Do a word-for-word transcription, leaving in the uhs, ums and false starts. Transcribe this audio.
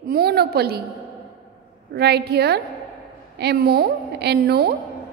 Monopoly. Right here, M O N O.